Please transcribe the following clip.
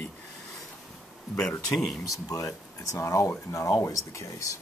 Better teams, but it's not always the case.